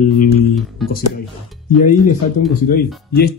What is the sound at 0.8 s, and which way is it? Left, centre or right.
Speech, centre.